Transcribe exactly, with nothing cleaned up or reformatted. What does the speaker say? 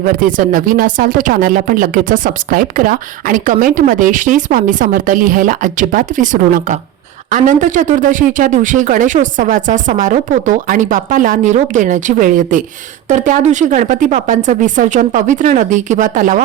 वरती जर नवीन असाल तर चॅनलला पण लगेच सबस्क्राईब करा आणि कमेंटमध्ये श्री स्वामी समर्थ लिहायला अजिबात विसरू नका. अनंत चतुर्दशीच्या दिवशी गणेशोत्सवाचा समारोप होतो आणि बाप्पाला निरोप देण्याची वेळ येते. तर त्या दिवशी गणपती बाप्पांचं विसर्जन पवित्र नदी किंवा तलावा.